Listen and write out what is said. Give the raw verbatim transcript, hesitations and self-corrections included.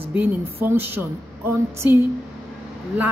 Been in function until.